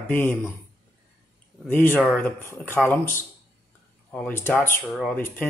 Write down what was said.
Beam. These are the columns. All these dots are all these pins.